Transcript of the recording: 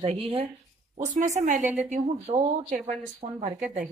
दही है, उसमें से मैं ले लेती हूँ 2 टेबल स्पून भर के दही।